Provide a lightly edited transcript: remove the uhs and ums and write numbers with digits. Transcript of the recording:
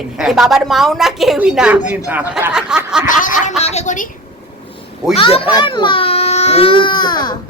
এ বাবার মাও না, কেউই না। কেউই না। দাঁড়া, আমার মাকে করি। ওই আমার দেখো, মা। ওই দেখো।